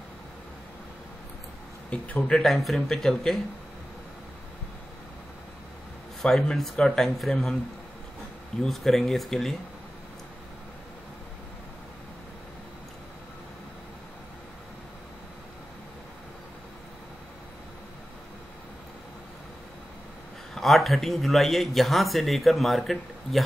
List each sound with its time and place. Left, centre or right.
1.9 s speech: left
2.4 s speech: centre
6.5 s speech: centre
8.6 s speech: centre
20.5 s speech: centre